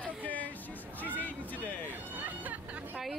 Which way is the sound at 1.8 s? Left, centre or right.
Right.